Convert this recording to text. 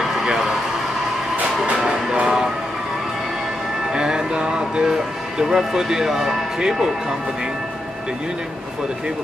Together. And the rep for the cable company, the union for the cable.